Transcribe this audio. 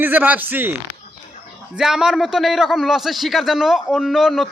নিজে ভাবছি যে আমার মতন এইরকম লসের শিকার যেন অন্য।